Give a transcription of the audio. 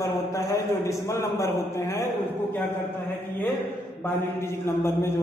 होता है, जो डेसिमल नंबर होते हैं, उसको क्या करता है कि ये binary digit number में जो।